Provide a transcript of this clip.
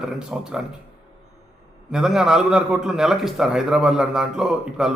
Rent సంవత్సరానికి. నిజంగా 4.5 కోట్లు నెలకి ఇస్తారు హైదరాబాద్ లాంటి దాంట్లో. ఇప్పుడు.